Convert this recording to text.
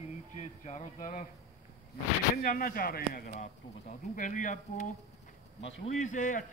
नीचे चारों तरफ। लोकेशन जानना चाह रहे हैं अगर आप तो बता दूं पहले ही आपको, मसूरी से।